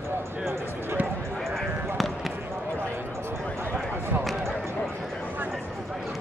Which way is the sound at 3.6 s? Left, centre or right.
Right.